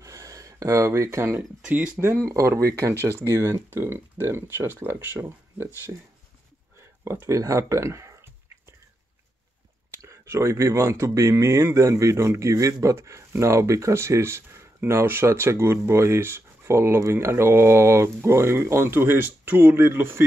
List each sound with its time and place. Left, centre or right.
0.0 s speech: right
2.2 s speech: right
7.1 s speech: right
10.0 s speech: right